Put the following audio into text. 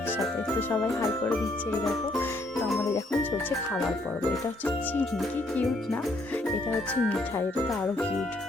একসাথে। তো সবাই হাই করে দিচ্ছে, এই দেখো। তো আমাদের এখন চলছে খাবার পর্ব। এটা হচ্ছে চিনি, কি কিউট না? এটা হচ্ছে মিঠাই, এটা তো আরও কিউট।